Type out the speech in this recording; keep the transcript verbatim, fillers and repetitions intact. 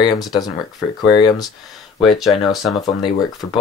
It doesn't work for aquariums, which I know some of them they work for both.